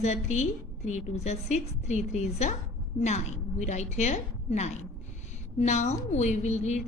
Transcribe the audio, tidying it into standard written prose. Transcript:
3, 3 2 are 6, 3 3 is 9. We write here 9. Now we will read.